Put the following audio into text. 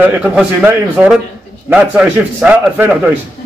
إقليم حسيمة إمزورن، نهار 29 في 9 2021.